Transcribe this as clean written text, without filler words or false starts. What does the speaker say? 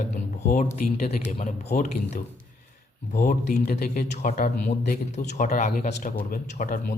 রাখবেন, ভোর 3টে থেকে, মানে ভোর কিন্তু ভোর 3টে থেকে 6টার মধ্যে, কিন্তু 6টার আগে কাজটা করবেন, 6টার মধ্যে।